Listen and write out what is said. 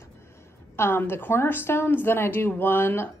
the cornerstones, then I do one